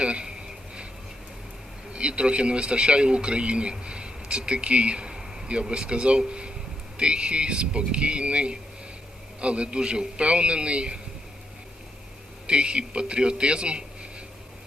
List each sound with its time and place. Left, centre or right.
0.0 s a sound: centre
1.9 s a man's voice: right
12.5 s a man's voice: centre